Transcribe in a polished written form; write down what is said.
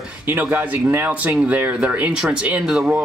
You know, guys announcing their entrance into the Royal